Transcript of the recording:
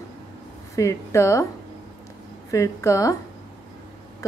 फिर ट, फिर क।